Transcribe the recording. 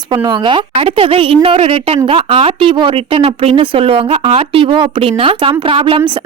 பண்ணுவாங்க. அடுத்தது இன்னொரு ரிட்டர்ன்ங்க, RTO return அப்படின்னு சொல்லுவாங்க. RTO அப்படின்னா சம் ப்ராப்ளம்ஸ்.